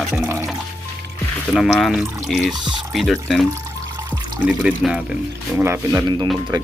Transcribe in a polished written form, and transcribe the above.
Natin mga yan. Ito naman is feeder 10. Binibreed natin. So malapit na rin itong mag-dry.